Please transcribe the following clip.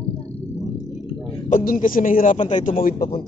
Pag dun kasi mahirapan tayo tumawid papunta.